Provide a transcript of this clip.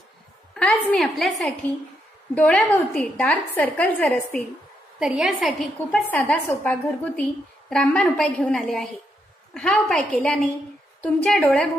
आज मी आपल्यासाठी डोळ्याभोवती dark circle जर असतील तर यासाठी खूपच साधा सोपा घरगुती रामबाण उपाय घेऊन आले आहे. हा उपाय केल्याने तुमच्या डोळ्याभोवती